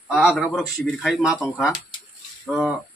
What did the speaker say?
A jaga borok sibir khai ma tongkha. To.